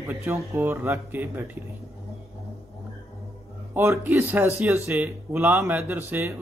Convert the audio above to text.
बच्चों को रख के बैठी रही और किस हैसियत से गुलाम हैदर से।